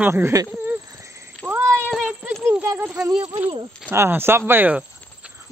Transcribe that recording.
ओ यो मेरो पिकनिक गएको ठाउँ यो पनि हो। सबै हो।